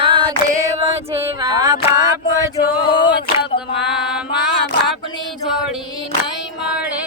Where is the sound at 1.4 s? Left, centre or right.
Centre.